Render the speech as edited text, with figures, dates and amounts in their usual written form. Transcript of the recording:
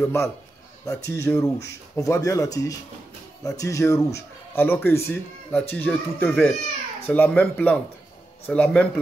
Mal. La tige est rouge. On voit bien la tige. La tige est rouge. Alors que ici, la tige est toute verte. C'est la même plante. C'est la même plante.